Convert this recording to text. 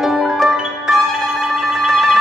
(no speech)